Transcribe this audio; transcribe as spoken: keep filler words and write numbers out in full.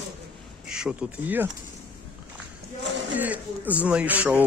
Що тут є? І знайшов.